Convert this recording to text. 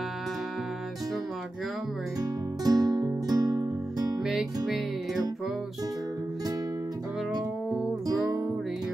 For Montgomery. Make me a poster of an old rodeo.